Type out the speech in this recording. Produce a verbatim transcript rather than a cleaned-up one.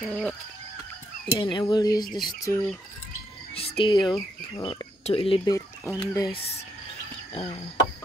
So then I will use this to steel for to elevate on this uh,